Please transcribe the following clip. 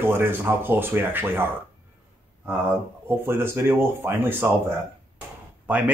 It is and how close we actually are. Hopefully this video will finally solve that. By